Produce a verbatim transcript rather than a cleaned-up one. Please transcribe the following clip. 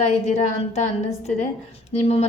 ಇದ್ದೀರಾ ಅಂತ ಅನ್ನಿಸ್ತಿದೆ. ನಿಮ್ಮ.